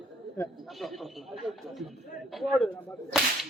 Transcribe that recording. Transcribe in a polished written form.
போடு, நான் பாத்துக்கிறேன்.